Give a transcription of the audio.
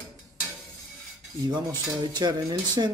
Y vamos a echar en el centro.